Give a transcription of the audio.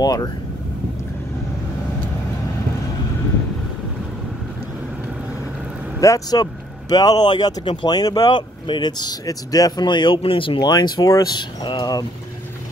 Water. That's about all I got to complain about. I mean, it's definitely opening some lines for us.